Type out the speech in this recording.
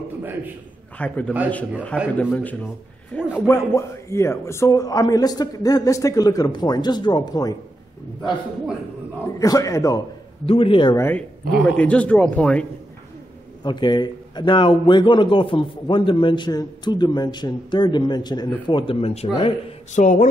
Dimension. Hyperdimensional. Hyperdimensional. Well, yeah. So I mean, let's take a look at a point. Just draw a point. That's the point. You know? No, do it here, right? Do it right there. Just draw a point. Okay. Now we're going to go from one dimension, two dimension, third dimension, and the fourth dimension, right? So what